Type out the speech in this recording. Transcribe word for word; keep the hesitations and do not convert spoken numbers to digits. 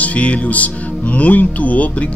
Filhos, muito obrigado.